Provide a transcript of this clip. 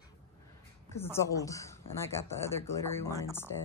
Because it's old, and I got the other glittery one instead.